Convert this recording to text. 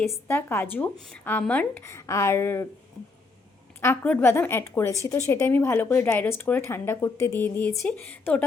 পেস্তা, কাজু, আমন্ড আর আখরোট বাদাম অ্যাড করেছি। তো সেটা আমি ভালো করে ড্রাই রোস্ট করে ঠান্ডা করতে দিয়ে দিয়েছি। তো ওটা।